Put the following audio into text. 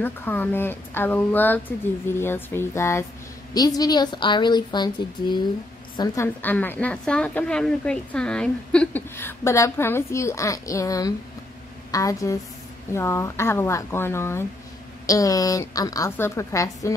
The comments. I would love to do videos for you guys. These videos are really fun to do. Sometimes I might not sound like I'm having a great time, but I promise you I am. I just, y'all, I have a lot going on, and I'm also a procrastinator.